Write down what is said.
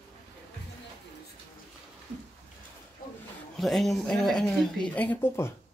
Wat een enge, enge, enge, enge poppen.